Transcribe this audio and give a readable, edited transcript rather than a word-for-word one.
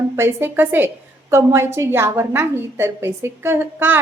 पैसे कसे कमवायचे यावर नाही, तर पैसे का.